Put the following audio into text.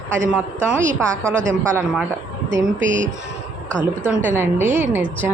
అది మొత్తం ఈ పాకంలో దింపాలన్నమాట. దింపి కలుపుతుంటేనండి నిజంగా.